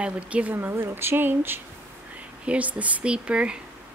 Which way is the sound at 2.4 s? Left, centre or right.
Centre.